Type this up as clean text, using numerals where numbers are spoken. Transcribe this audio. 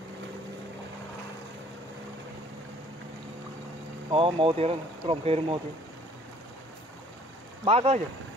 អូមកទៀតក្រុមគេមកទៀតបើកហើយ។